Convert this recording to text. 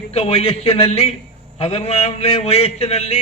ಚಿಕ್ಕ ವಯಸ್ಸಿನಲ್ಲಿ, 16ನೇ ವಯಸ್ಸಿನಲ್ಲಿ.